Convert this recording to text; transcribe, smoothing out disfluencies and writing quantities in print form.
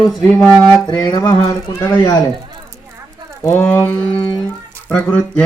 శ్రీమాత్రే నమః అనుకుంటూ వేయాలి. ఓం ప్రకృత్య.